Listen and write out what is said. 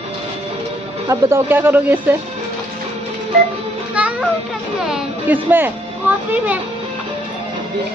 अब बताओ क्या करोगे इससे? किसमें? कॉपी में।